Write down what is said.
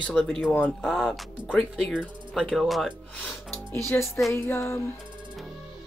Saw the video on. Great figure, like it a lot. It's just a